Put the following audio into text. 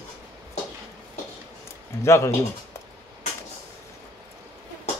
ꯆꯥꯈ꯭ꯔꯦ ꯌꯦꯡꯉꯨ꯫